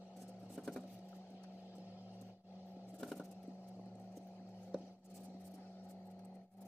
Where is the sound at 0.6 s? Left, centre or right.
Centre.